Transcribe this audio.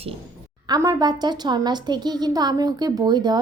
আমার বাচ্চার 6 মাস থেকেই কিন্তু আমি ওকে বই দেওয়া।